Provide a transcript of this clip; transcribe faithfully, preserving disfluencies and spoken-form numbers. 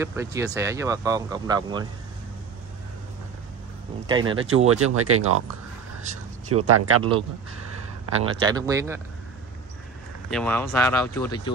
Để chia sẻ với bà con cộng đồng rồi. Cây này nó chua chứ không phải cây ngọt, chua tàn canh luôn, ăn là chảy nước miếng á. Nhưng mà không sao đâu, chua thì chua.